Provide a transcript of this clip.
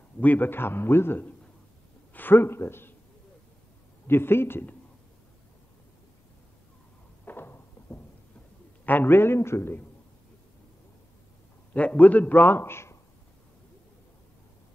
We become withered, fruitless, defeated. And really and truly, that withered branch